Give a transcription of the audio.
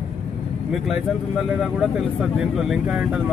మీకు లైసెన్స్ ఉందా లేదా కూడా తెలుస్తుంది, దీంట్లో లింక్ అయి ఉంటుంది.